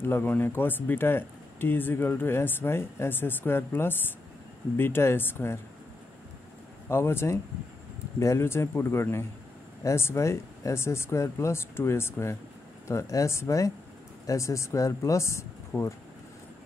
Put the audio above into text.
लगाउने। Cos beta t is equal to s by s square plus beta square। अब चाहिँ value चाहिँ put गर्ने, s by s square plus two square त s by s square plus four।